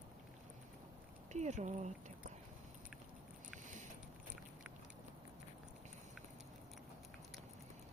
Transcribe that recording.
Піратик.